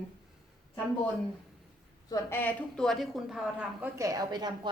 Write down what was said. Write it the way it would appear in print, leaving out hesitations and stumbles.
ชั้นบน ส่วนแอร์ทุกตัวที่คุณพาวทำก็แกะเอาไปทำความ